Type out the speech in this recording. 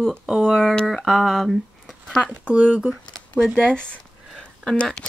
Or hot glue with this. I'm not